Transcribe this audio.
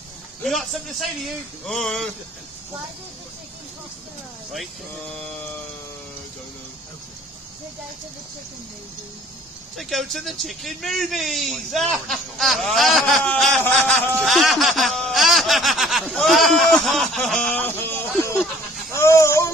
We got something to say to you. Why did the chicken cross the road? Right. Don't know. To go to the chicken movies. To go to the chicken movies.